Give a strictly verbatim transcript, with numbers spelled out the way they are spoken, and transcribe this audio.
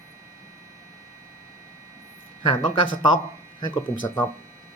หากต้องการ stop ให้กดปุ่ม stop.